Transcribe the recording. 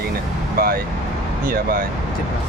เองเนี่ยบาย นี่เหรอบาย เจ็บแล้ว